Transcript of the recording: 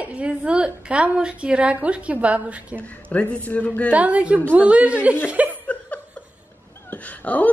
Везу камушки и ракушки бабушке. Родители ругаются. Там такие булыжники. А он